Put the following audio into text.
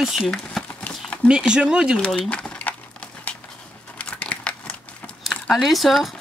Monsieur. Mais je maudis aujourd'hui. Allez, sors.